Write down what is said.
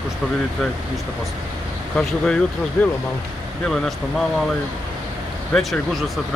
Ko što vidite, ništa posebno. Kažu da je jutros bilo malo. Bilo je nešto malo, ali veća je gužva sad.